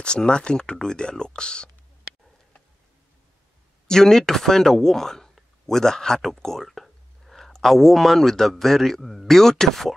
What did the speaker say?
It's nothing to do with their looks. You need to find a woman with a heart of gold, a woman with a very beautiful